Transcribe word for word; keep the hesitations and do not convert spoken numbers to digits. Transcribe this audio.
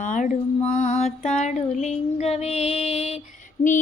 ಆಡು ಮಾತಾಡು ಲಿಂಗವೇ.